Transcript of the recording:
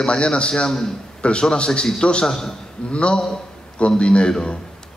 Mañana sean personas exitosas, no con dinero.